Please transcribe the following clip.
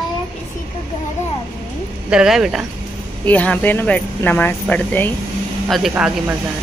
किसी का घर है? दरगाह है बेटा, यहाँ पे ना बैठ नमाज पढ़ते हैं और देखो आगे मज़ार।